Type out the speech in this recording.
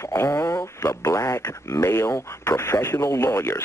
All the black male professional lawyers.